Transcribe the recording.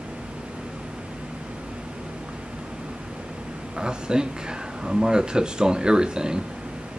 I think I might have touched on everything.